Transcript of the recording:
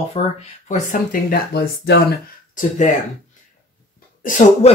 Offer for something that was done to them. So.